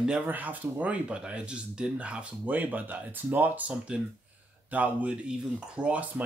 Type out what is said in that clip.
Never have to worry about that. I just didn't have to worry about that. It's not something that would even cross my